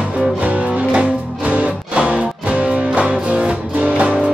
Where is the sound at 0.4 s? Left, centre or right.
Right.